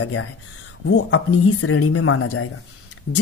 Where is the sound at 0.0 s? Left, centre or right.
Left.